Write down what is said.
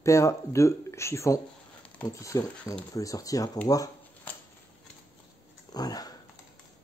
Paire de chiffons. Donc ici, on peut les sortir, hein, pour voir. Voilà.